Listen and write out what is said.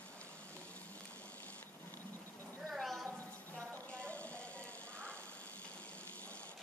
Good girl. Dans ton galop, on va la.